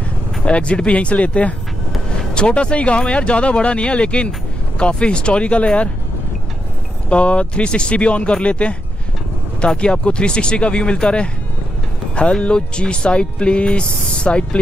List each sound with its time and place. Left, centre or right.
0.5 s speech: left
7.1 s speech: left
9.8 s speech: left